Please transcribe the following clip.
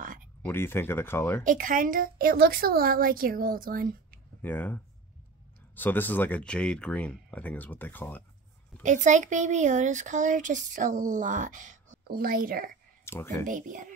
What do you think of the color? It looks a lot like your gold one. Yeah. So this is like a jade green, I think is what they call it. It's like Baby Yoda's color, just a lot lighter than Baby Yoda.